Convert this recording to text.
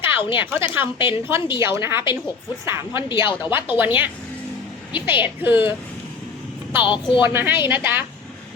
เก่าเนี่ยเขาจะทำเป็นท่อนเดียวนะคะ เป็น6ฟุต3ท่อนเดียว แต่ว่าตัวเนี้ย พิเศษคือ ต่อโคนมาให้นะจ๊ะ